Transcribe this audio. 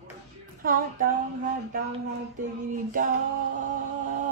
Hot dog, hot dog, hot diggity dog.